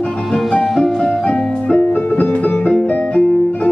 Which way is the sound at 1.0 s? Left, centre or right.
Left.